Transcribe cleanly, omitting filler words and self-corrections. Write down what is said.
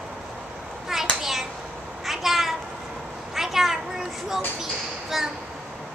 Hi, fans. I got a real trophy from.